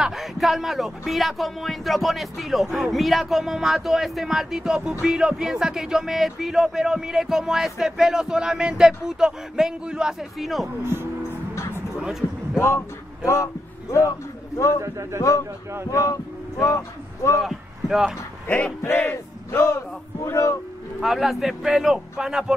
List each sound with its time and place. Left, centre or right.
0.0 s speech: centre
10.8 s speech: right
11.5 s music: left
12.5 s speech: left
14.8 s a man's voice: right
15.9 s speech: left
17.4 s speech: centre
18.8 s speech: left
20.2 s speech: left
21.0 s speech: centre